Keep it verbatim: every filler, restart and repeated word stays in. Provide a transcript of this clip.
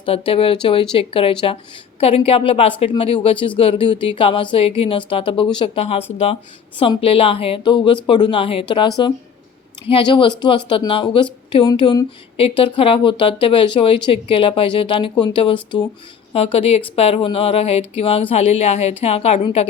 असतात त्या वेळच्या वेळी चेक करायच्या, कारण की आपल्या बास्केटमध्ये उगाचीच गर्दी होती, कामाचं एकही नसतं. आता बघू शकता हा सुद्धा संपलेला आहे, तो उगाच पडून आहे. तर असं ह्या ज्या वस्तू असतात ना, उगाच ठेवून ठेवून एकतर खराब होतात, त्या वेळच्या वेळी चेक केल्या पाहिजेत आणि कोणत्या वस्तू कधी एक्सपायर होणार आहेत किंवा झालेल्या आहेत ह्या काढून टाकल्या.